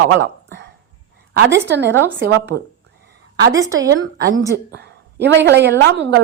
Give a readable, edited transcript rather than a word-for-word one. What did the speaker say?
பவளம். அதிர்ஷ்ட நிறம் சிவப்பு. அதிர்ஷ்ட எண் 5. இவைகளையெல்லாம் உங்கள்